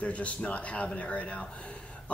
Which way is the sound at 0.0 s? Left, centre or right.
Left.